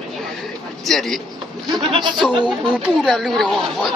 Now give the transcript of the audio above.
这里走5步的路的话，我。